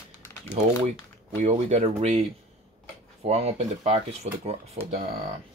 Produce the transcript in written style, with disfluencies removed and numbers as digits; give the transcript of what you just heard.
We always gotta read before I open the package for the.